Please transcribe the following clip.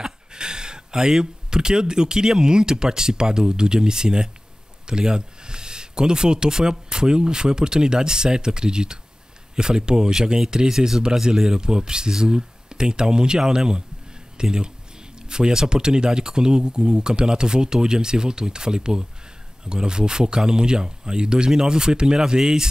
Aí, porque eu queria muito participar do DMC, né? Tá ligado? Quando voltou, foi a oportunidade certa, acredito. Eu falei, pô, já ganhei três vezes o brasileiro, pô, preciso tentar o Mundial, né, mano? Entendeu? Foi essa oportunidade que quando o campeonato voltou, o DMC voltou. Então eu falei, pô, agora eu vou focar no Mundial. Aí em 2009 foi a primeira vez.